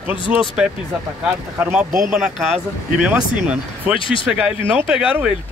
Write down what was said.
Quando os Los Pepes atacaram, tacaram uma bomba na casa. E mesmo assim, mano, foi difícil pegar ele, não pegaram ele.